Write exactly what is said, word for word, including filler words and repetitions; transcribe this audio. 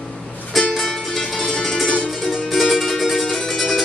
(no speech)